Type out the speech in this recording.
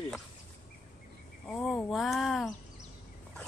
Oh, wow.